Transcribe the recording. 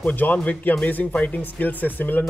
को John Wick की amazing fighting skills से सिमिलर।